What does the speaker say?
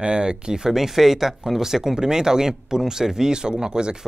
que foi bem feita, quando você cumprimenta alguém por um serviço, alguma coisa que foi